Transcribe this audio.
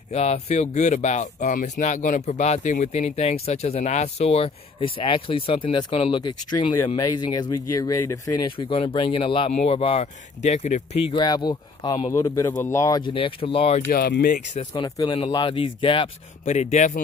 feel good about. It's not going to provide them with anything such as an eyesore. It's actually something that's going to look extremely amazing as we get ready to finish. We're going to bring in a lot more of our decorative pea gravel, a little bit of a large and extra large mix that's going to fill in a lot of these gaps, but it definitely